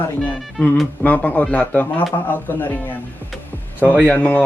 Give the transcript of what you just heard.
Na rin yan. Mga pang-out lahat to. Mga pang-out ko na rin yan. So, ayan mga